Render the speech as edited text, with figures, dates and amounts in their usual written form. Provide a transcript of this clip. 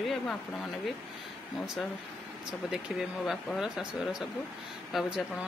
ଏବଂ ଆପଣମାନେ ବି ମୋ ସହ ସବୁ ଦେଖିବେ ମୋ ବାପଘର, ଶାଶୁଘର ସବୁ। ଭାବୁଛି ଆପଣ।